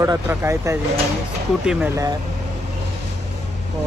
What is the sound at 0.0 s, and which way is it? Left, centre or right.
Speech, centre.